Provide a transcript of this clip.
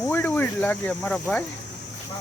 ઉડ ઉડ લાગે મારા ભાઈ.